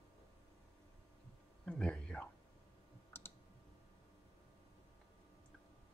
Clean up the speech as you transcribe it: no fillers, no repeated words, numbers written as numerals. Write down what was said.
And there you go.